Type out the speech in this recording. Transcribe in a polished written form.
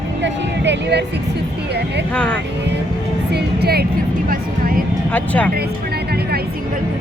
तशी डेलीवेअर 650 आहेत आणि सिल्कचे 850 पासून आहेत. ड्रेस पण आहेत आणि काही सिंगल.